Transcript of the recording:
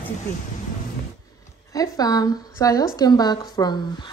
Hi fam, so I just came back from